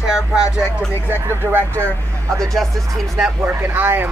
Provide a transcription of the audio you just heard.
Terror Project and the Executive Director of the Justice Teams Network, and I am